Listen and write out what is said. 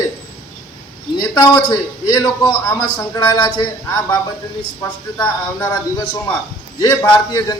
નેતાઓ છે એ લોકો આમાં સંકળાયેલા છે. આ બાબતની સ્પષ્ટતા આવનારા દિવસોમાં જે ભારતીય જનતા